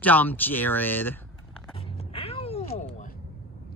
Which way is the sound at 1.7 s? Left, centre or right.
Centre.